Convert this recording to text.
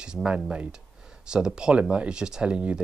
Is man-made. So the polymer is just telling you.